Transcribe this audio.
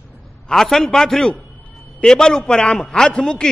આસન પાથર્યું, ટેબલ ઉપર આમ હાથ મૂકી.